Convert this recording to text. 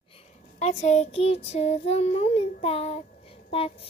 I take you to the moment that.